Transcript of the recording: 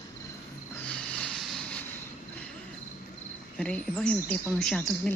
Pero yung iba hindi pa masyadong.